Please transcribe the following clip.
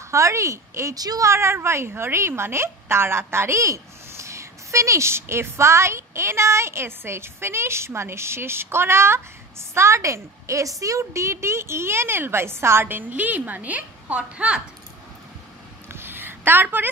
Hurry, HURRY, hurry মানে তাড়াতাড়ি। Finish, FINISH, finish মানে শেষ করা। Sudden, SUDDENLY, suddenly মানে হঠাৎ। তারপরে।